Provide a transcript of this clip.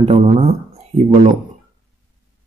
எவ்வளோனா இவ்வளோ.